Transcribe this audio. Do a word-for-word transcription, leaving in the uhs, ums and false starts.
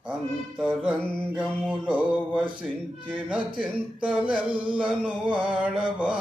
అంతరంగములో వసించిన చింతలెల్లను వాడబా.